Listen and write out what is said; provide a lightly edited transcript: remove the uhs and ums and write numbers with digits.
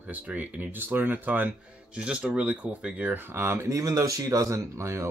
History, and you just learn a ton. She's just a really cool figure. And even though she doesn't, you know,